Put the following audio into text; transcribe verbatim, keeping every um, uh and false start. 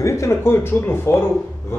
Vidite na koju čudnu foru.